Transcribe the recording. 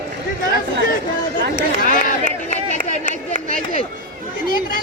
Batting.